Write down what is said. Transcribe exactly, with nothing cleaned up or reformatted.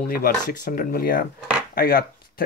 Only about six hundred milliamp. I got.